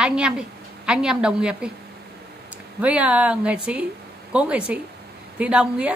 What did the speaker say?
Anh em đi, anh em đồng nghiệp đi với nghệ sĩ, cố nghệ sĩ thì đồng nghĩa.